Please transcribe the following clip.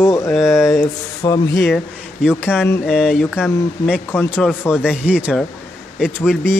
From here you can make control for the heater. It will be.